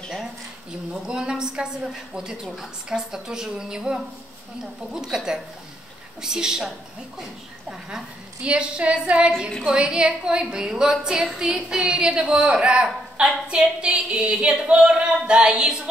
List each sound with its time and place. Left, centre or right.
1.0 s a woman's voice: centre
2.4 s a woman's voice: centre
3.1 s a woman's voice: centre
8.4 s a woman's voice: right